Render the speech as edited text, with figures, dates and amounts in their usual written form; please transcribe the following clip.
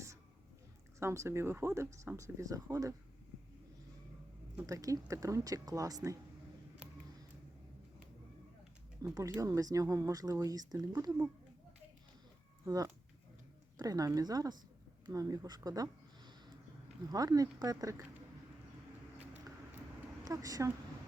Сам собі виходив, сам собі заходив. Отакий Петрунчик класний. Бульйон ми з нього, можливо, їсти не будемо. Принаймні зараз нам його шкода. Гарний Петрик. Так що.